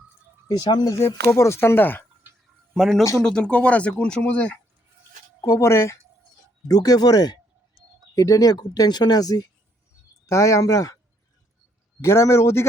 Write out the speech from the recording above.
এই সামনে যে কবরস্থানটা, মানে নতুন নতুন কবর আছে, কোন সময় যে কবরে ঢুকে পড়ে এটা নিয়ে খুব টেনশনে আছি। তাই আমরা গ্রামের অধিকাংশ।